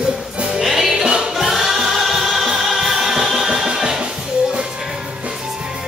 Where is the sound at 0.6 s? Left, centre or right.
Centre.